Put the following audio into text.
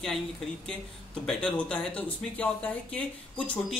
आएंगे खरीद के तो बेटर होता है। तो उसमें क्या होता है कि वो छोटी